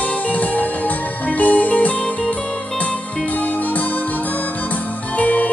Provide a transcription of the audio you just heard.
(no speech)